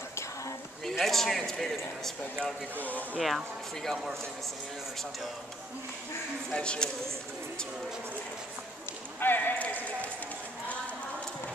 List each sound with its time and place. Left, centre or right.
0.8 s speech: centre
2.8 s speech: left
3.2 s speech: centre
6.5 s a man's voice: centre
9.2 s clip-clop: left